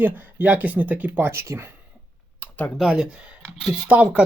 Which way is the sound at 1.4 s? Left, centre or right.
Right.